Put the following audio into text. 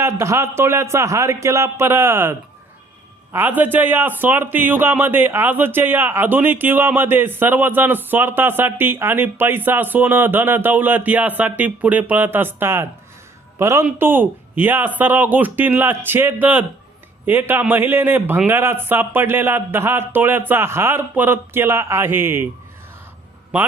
10 तोळ्याचा हार केला परत. आजच्या या स्वार्थी युगामध्ये, आजच्या या आधुनिक युगामध्ये सर्वजण स्वार्थासाठी आणि पैसा, सोनं, धन, दौलत यासाठी पुढे पळत असतात. परंतु या सर्व गोष्टींना छेदत एका महिलेने भंगारात सापडलेला 10 तोळ्याचा हार परत केला आहे.